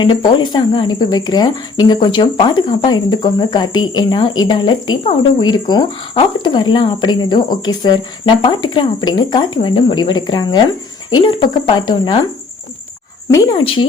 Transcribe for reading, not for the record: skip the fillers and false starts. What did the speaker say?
ரெண்டு போலீஸ் அங்க அனுப்பி வைக்கிறேன், நீங்க கொஞ்சம் பாதுகாப்பா இருந்துக்கோங்க கார்த்தி, ஏன்னா இதால தீபாவோட உயிருக்கும் ஆபத்து வரலாம் அப்படின்னதும் ஓகே சார் நான் பாத்துக்கிறேன் அப்படின்னு கார்த்தி வந்து முடிவெடுக்கிறாங்க. இன்னொரு பக்கம் பார்த்தோம்னா மீனாட்சி